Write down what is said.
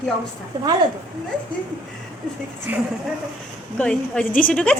কি অবস্থা? তো ভালো তো। কই ওই যে যিশু ঢুকেছে।